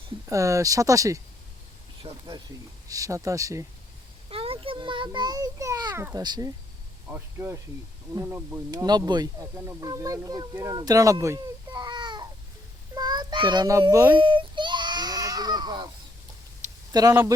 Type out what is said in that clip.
87। 87। 87। 87। 88, 89, 90। 91, 92, 93। 93। 93। 93 আর 5। 93।